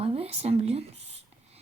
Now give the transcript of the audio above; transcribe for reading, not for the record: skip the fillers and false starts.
Abi sen biliyor musun?